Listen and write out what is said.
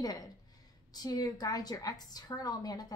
To guide your external manifestation.